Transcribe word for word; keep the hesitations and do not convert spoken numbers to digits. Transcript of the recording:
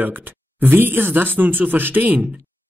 Wie ist das nun zu verstehen?